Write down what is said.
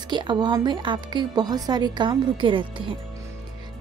इसके अभाव में आपके बहुत सारे काम रुके रहते हैं।